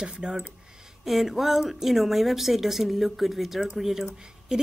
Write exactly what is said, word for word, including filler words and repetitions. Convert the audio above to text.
Of Dark. And while, you know, my website doesn't look good with Dirt Creator, it